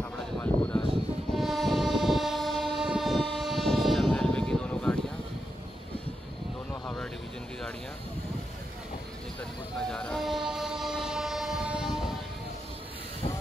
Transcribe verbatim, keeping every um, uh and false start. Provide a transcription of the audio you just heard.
हावड़ा जमालपुर आ रही है। Eastern railway की दोनों गाड़ियाँ, दोनों हावड़ा डिवीज़न की गाड़ियाँ, एक अद्भुत नज़ारा।